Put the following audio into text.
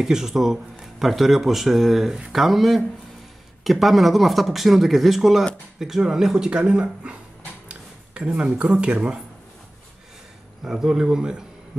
Συνεχίσω στο πρακτορείο όπως κάνουμε. Και πάμε να δούμε αυτά που ξύνονται και δύσκολα. Δεν ξέρω αν έχω και κανένα μικρό κέρμα. Να δω λίγο με.